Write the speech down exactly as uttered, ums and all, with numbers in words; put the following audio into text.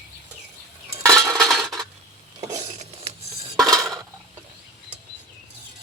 (no speech)